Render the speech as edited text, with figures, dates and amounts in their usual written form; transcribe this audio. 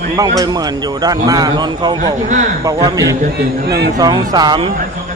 บั้งไฟหมื่นอยู่ด้านหน้านนท์เขาบอกว่ามี1 2 3